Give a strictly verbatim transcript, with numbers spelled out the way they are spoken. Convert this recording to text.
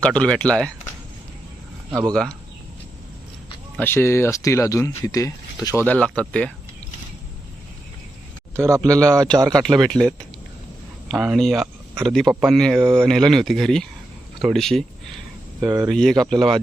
काटूल भेटला आहे. हा बघा, असे असतील अजून तिथे, तर शोधायला लागतात ते. तर आपल्याला चार काटलं भेटलेत आणि अर्धी पप्पांनी अं, नेलं नाही होती घरी थोडीशी. तर ही एक आपल्याला भाजी.